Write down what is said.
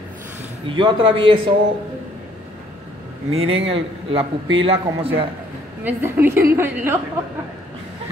Y yo atravieso, miren la pupila cómo se... Me está viendo el ojo.